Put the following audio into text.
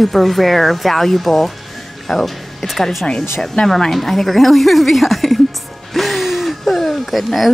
Super rare, valuable. Oh, it's got a giant chip. Never mind. I think we're going to leave it behind. Oh, goodness.